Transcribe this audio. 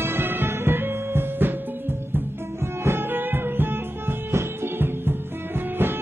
(no speech)